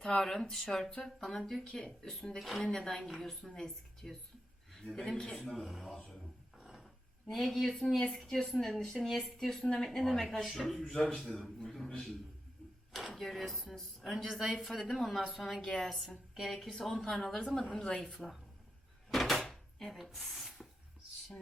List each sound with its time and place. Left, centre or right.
0.0 s speech: centre
2.6 s speech: centre
2.9 s a man's voice: centre
5.4 s speech: centre
6.6 s a sound: centre
7.3 s speech: centre
9.0 s speech: centre
9.4 s speech: centre
11.6 s a sound: centre
12.9 s speech: centre
19.1 s drawer open or close: centre